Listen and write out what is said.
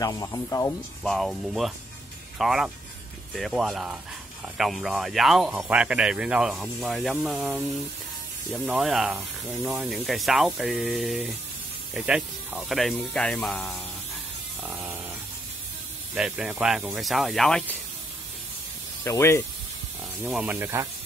Trồng mà không có úng vào mùa mưa khó lắm, chỉ qua là họ trồng rồi giáo họ khoe cái đẹp lên thôi, không dám nói là nó những cây sáo cây chết, họ có đem cái cây mà đẹp lên khoe, còn cây sáo là giáo hết quê. Nhưng mà mình được khác.